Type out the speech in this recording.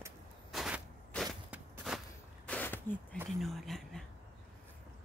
Ito din, wala na.